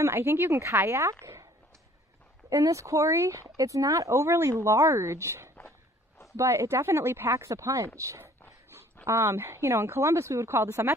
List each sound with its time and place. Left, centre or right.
0.0 s speech: right
2.5 s speech: right